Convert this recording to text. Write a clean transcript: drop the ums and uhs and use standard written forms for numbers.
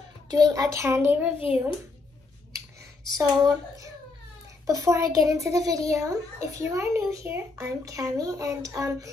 Doing a candy review. So before I get into the video, if you are new here, I'm Camie, and